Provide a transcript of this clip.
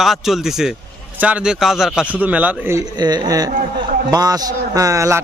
কাজ চলতেছে, চারদিকে কাজ আর কাজ, শুধু মেলার এই বাঁশ।